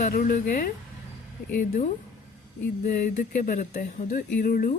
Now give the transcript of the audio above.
ಕರುಳುಗೆ ಇದು ಇದಕ್ಕೆ ಬರುತ್ತೆ, ಅದು ಇರುಳು.